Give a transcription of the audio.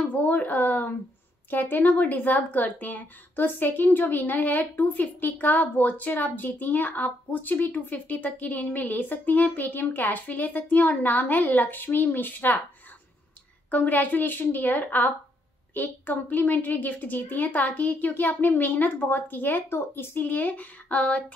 वो कहते हैं ना, वो डिज़र्व करते हैं। तो सेकंड जो विनर है, 250 का वोचर आप जीती हैं। आप कुछ भी 250 तक की रेंज में ले सकती हैं, पेटीएम कैश भी ले सकती हैं और नाम है लक्ष्मी मिश्रा। कंग्रेचुलेशन डियर, आप एक कम्प्लीमेंट्री गिफ्ट जीती हैं, ताकि क्योंकि आपने मेहनत बहुत की है तो इसीलिए।